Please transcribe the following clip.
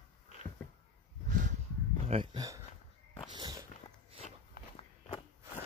Alright.